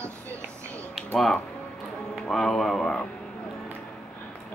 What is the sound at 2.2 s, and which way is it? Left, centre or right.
Speech, centre.